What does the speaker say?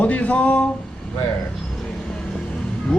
어디서? Where?